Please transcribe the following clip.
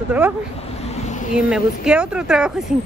Trabajo. Y me busqué otro trabajo sin